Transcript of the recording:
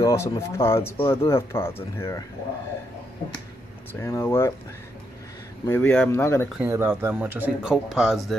Awesome if pods. Oh, I do have pods in here. So you know what? Maybe I'm not gonna clean it out that much. I see Coke pods there.